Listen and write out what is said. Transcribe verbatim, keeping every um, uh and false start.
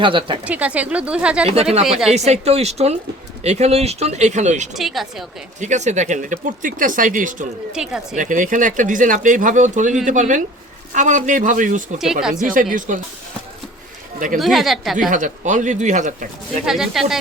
হাজার টাকা। ঠিক আছে, এগুলো দুই হাজার করে পেয়ে এই দেখেন আপা, এই যাচ্ছে। সাইডটাও স্টোন, এখানেও স্টোন, এখানেও স্টোন। ঠিক আছে, ওকে। ঠিক আছে, দেখেন এটা প্রত্যেকটা সাইডে স্টোন। ঠিক আছে। দেখেন এখানে একটা ডিজাইন আপনি এইভাবেও ধরে নিতে পারবেন, আবার আপনি এইভাবে ইউজ করতে পারবেন, ঠিক আছে, ওকে। দুই সাইড ইউজ করতে। দেখেন দুই হাজার টাকা। দুই হাজার, অনলি দুই হাজার টাকা। দুই হাজার টাকায়।